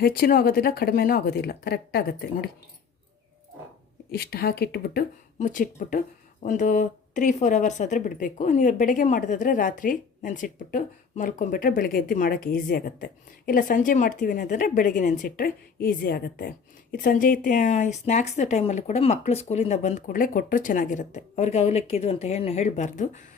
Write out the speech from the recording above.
ಹೆಚ್ಚಿನೂ ಆಗೋದಿಲ್ಲ, ಕಡಿಮೆನೂ ಆಗೋದಿಲ್ಲ, ಕರೆಕ್ಟಾಗುತ್ತೆ ನೋಡಿ. ಇಷ್ಟು ಹಾಕಿಟ್ಬಿಟ್ಟು ಮುಚ್ಚಿಟ್ಬಿಟ್ಟು ಒಂದು 3-4 ಅವರ್ಸ್ ಆದರೂ ಬಿಡಬೇಕು. ನೀವು ಬೆಳಗ್ಗೆ ಮಾಡೋದಾದರೆ ರಾತ್ರಿ ನೆನೆಸಿಟ್ಬಿಟ್ಟು ಮಲ್ಕೊಂಬಿಟ್ರೆ ಬೆಳಗ್ಗೆ ಎದ್ದು ಮಾಡೋಕ್ಕೆ ಈಸಿ ಆಗುತ್ತೆ. ಇಲ್ಲ ಸಂಜೆ ಮಾಡ್ತೀವಿ ಅನ್ನೋದಾದರೆ ಬೆಳಗ್ಗೆ ನೆನೆಸಿಟ್ರೆ ಈಸಿ ಆಗುತ್ತೆ. ಇದು ಸಂಜೆ ಸ್ನ್ಯಾಕ್ಸ್ ಟೈಮಲ್ಲಿ ಕೂಡ ಮಕ್ಕಳು ಸ್ಕೂಲಿಂದ ಬಂದ ಕೂಡಲೇ ಕೊಟ್ಟರು ಚೆನ್ನಾಗಿರುತ್ತೆ. ಅವ್ರಿಗೆ ಅವಲಕ್ಕಿದು ಅಂತ ಏನು ಹೇಳಬಾರ್ದು.